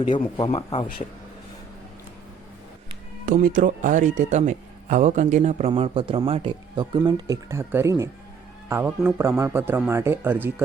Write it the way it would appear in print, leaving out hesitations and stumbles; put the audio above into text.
Video મૂકવામાં આવશે. તો મિત્રો, આ રીતે તમે આવક અંગેના પ્રમાણપત્ર માટે ડોક્યુમેન્ટ એકઠા કરીને આવકનું પ્રમાણપત્ર માટે અરજી.